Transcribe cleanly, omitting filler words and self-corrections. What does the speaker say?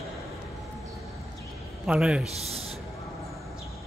Palace.